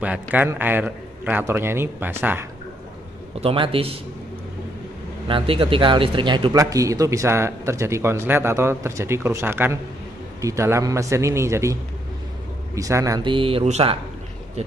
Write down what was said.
Mengakibatkan air reaktornya ini basah. Otomatis nanti ketika listriknya hidup lagi itu bisa terjadi konslet atau terjadi kerusakan di dalam mesin ini, jadi bisa nanti rusak.